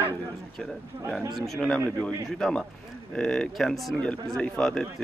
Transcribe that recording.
Veriyoruz bir kere. Yani bizim için önemli bir oyuncuydu ama kendisinin gelip bize ifade ettiği.